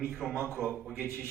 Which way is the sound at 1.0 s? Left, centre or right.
Right.